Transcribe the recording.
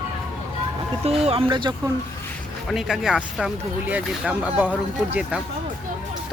আগে তো আমরা যখন অনেক আগে আসতাম, ধুবুলিয়া যেতাম বা বহরমপুর যেতাম।